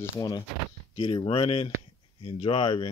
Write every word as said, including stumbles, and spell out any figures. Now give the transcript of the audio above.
Just wanna get it running and driving.